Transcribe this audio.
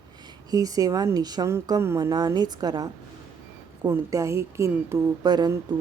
ही सेवा निशंक मनानेच करा. कोणत्याही किंतु परंतु.